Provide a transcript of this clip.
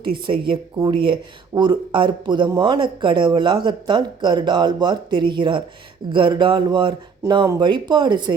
செய்யக்கூடிய ஒரு அற்புதமான கடவுளாகத்தான் கருடாழ்வார் தெரிகிறார். கருடாழ்வார் நாம் வழிபாடு.